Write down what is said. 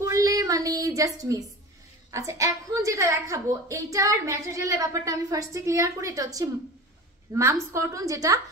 করলে মানে just miss. আচ্ছা, এখন যেটা দেখাবো এইটার ম্যাটেরিয়ালের ব্যাপারটা আমি ফার্স্টে ক্লিয়ার করি। এটা হচ্ছে মামস কটন, যেটা।